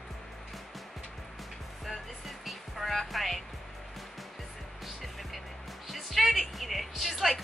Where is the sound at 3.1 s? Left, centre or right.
Centre.